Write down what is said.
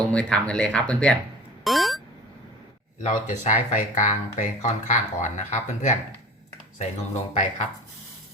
ลงมือทำกันเลยครับเพื่อนๆ เราจะใช้ไฟกลางไปค่อนข้างอ่อนนะครับเพื่อนๆ ใส่นมลงไปครับ